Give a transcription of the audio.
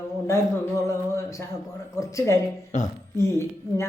ഉണ്ടായിരുന്നു എന്നുള്ള കുറച്ച് കാര്യം. ഈ.